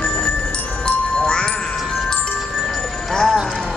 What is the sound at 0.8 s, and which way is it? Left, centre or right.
Music, left.